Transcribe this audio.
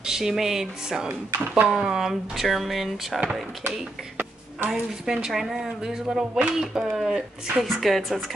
She made some bomb German chocolate cake. I've been trying to lose a little weight, but this cake's good, so it's